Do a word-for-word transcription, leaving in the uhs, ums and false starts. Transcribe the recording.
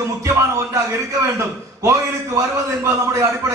முக்கியமான ஒன்றாக இருக்க வேண்டும். கோயிலுக்கு வருவது என்பது நம்முடைய அடிப்படை.